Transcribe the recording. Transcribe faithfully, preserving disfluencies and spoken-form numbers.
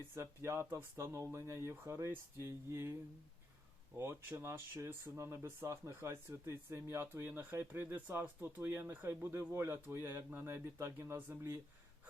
П'ята встановлення Євхаристії. Отче наш, що єси на небесах, нехай святиться ім'я Твоє, нехай прийде царство Твоє, нехай буде воля Твоя, як на небі, так і на землі.